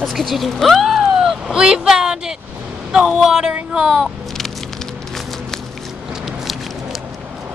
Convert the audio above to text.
Let's continue. We found it! The watering hole.